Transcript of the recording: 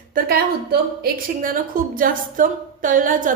तर काय होतं, एक शेंगदाणा खूप जास्त तळला जातो.